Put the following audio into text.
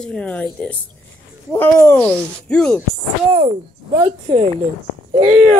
Like this. Whoa, you look so naked.